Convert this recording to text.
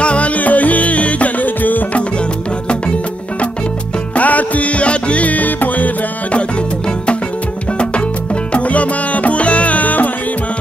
Awali yehi jale jobural madame. Arti adi boyta jati bulanka. Bulama bulama.